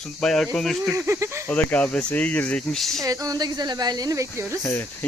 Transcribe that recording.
Bayağı konuştuk. O da KPSS'ye girecekmiş. Evet, onun da güzel haberlerini bekliyoruz. Evet.